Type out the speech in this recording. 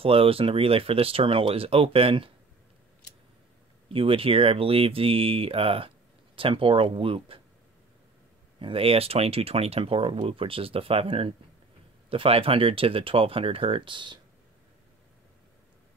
Closed and the relay for this terminal is open, you would hear, I believe, the temporal whoop. And the AS2220 temporal whoop, which is the 500 to the 1200 hertz.